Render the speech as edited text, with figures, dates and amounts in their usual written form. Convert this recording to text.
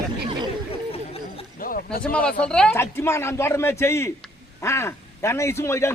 நிஜமாவா சொல்ற? சத்தியமா நான் சொல்ற மாதிரி செய். என்ன இசு மொழிதான்.